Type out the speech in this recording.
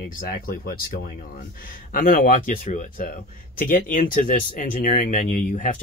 Exactly what's going on. I'm going to walk you through it though. To get into this engineering menu, you have to